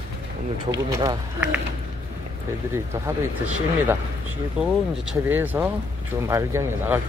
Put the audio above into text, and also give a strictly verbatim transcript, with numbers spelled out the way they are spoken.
오늘 조금이라 배들이 또 하루 이틀 쉽니다. 쉬고 이제 채비해서 주 말경에 나갈.